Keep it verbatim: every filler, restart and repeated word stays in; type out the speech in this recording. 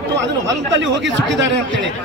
ಅದನ್ನು ಹೊಲದಲ್ಲಿ ಹೋಗಿ ಸುಟ್ಟಿದ್ದಾರೆ ಅಂತೇಳಿ.